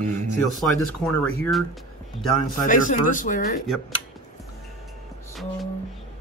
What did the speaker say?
So you'll slide this corner right here down inside there first. Facing this way, right? Yep. So.